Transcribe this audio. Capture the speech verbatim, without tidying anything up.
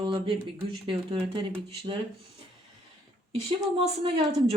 olabilir, bir güç ve otoriter bir kişileri işi bulmasına yardımcı.